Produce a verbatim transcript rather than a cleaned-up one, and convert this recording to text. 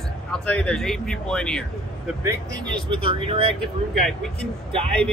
I'll tell you, there's eight people in here. The big thing is with our interactive room guide, we can dive